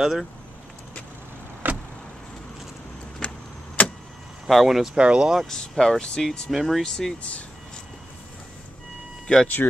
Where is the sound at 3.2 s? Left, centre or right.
Centre.